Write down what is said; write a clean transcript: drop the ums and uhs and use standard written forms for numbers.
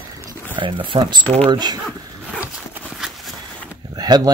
All right, in the front storage, the headlamp.